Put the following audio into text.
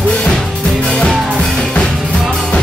We stayed alive.